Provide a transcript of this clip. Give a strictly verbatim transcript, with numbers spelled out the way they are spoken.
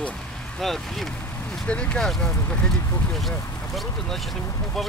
Надо, блин. Издалека надо заходить в кухню, да. Обороты, значит, убавлять.